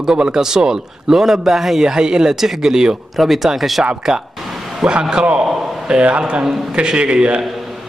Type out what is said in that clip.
Gobolka Sool, loona baahan yahay in la tixgeliyo rabitaanka shacabka. Waxaan kaloo halkan ka sheegayaa.